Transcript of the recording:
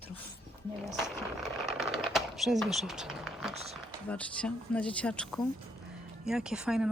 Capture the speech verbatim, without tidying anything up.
Niebieskie. Przez wieszaczek. Patrzcie, zobaczcie, na dzieciaczku. Jakie fajne.